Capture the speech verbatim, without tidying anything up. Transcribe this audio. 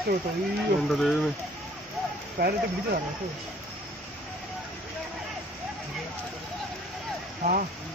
എന്റെ ദൈവമേ. കയറിട്ട് പിടിച്ചതാണ്. ആ.